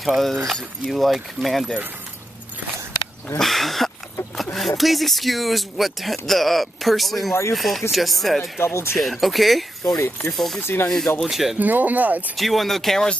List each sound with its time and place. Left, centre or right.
0.0 s speech: centre
3.3 s speech: centre
8.4 s speech: left
8.9 s speech: centre
9.9 s speech: left
10.3 s speech: centre
10.6 s speech: left
11.2 s speech: centre
11.5 s speech: right
12.4 s speech: centre